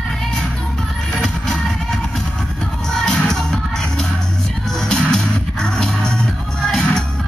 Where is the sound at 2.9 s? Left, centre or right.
Centre.